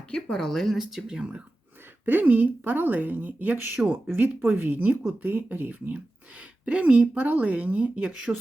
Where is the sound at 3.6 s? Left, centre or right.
Right.